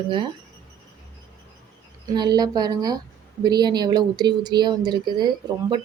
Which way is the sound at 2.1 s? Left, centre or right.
Centre.